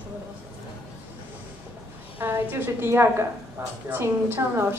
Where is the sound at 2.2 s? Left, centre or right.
Right.